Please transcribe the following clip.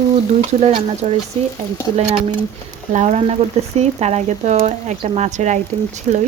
দুই চুলায় রান্না চড়েছি, এক চুলায় আমি লাউ রান্না করতেছি, তার আগে তো একটা মাছের আইটেম ছিলই।